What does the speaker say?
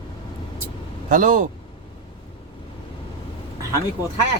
Hello. আমি কোথায়?